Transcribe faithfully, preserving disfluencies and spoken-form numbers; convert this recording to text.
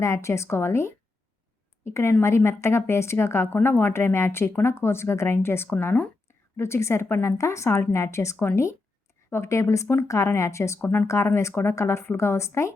Add చేసుకోవాలి. ఇక్కడ నేను మరీ మెత్తగా పేస్ట్గా కాకుండా వాటర్ ఏమి యాడ్ చేయకుండా కోర్సుగా గ్రైండ్ చేసుకున్నాను. రుచికి సరిపడినంత సాల్ట్ని యాడ్ చేసుకోండి. ఒక టేబుల్ స్పూన్ కారం యాడ్ చేసుకుంటున్నాను. కారం వేసుకోవడం కలర్ఫుల్గా వస్తాయి.